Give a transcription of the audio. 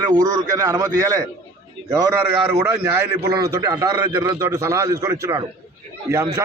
ఊరూరికైనా అనుమతి ఇవ్వలే. గవర్నర్ గారు కూడా న్యాయ నిపుణులతో, అటార్నీ జనరల్ తోటి సలహా తీసుకొని ఇచ్చినాడు. ఈ అంశాన్ని.